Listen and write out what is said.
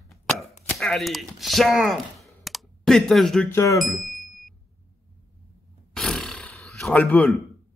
Allez, tiens! Pétage de câble. Je ras-le-bol.